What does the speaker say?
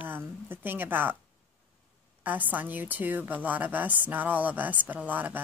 The thing about us on YouTube, a lot of us, not all of us, but a lot of